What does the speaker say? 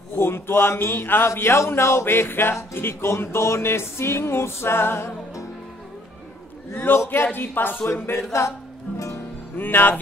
Junto a mí había una oveja y condones sin usar. Lo que allí pasó en verdad, nadie.